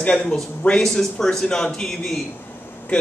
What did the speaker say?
Guy the most racist person on TV.